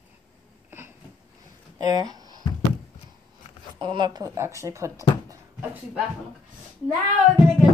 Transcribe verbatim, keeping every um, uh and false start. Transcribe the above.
There. I'm gonna put actually put the actually back on. Now we're gonna get.